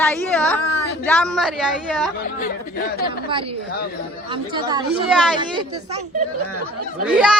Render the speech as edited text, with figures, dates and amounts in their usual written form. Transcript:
आई जाम भारी आई. ही आई, ही.